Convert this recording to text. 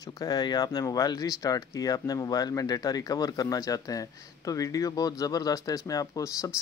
चुका है या आपने मोबाइल रीस्टार्ट किया, अपने मोबाइल में डेटा रिकवर करना चाहते हैं, तो वीडियो बहुत ज़बरदस्त है। इसमें आपको सबसे।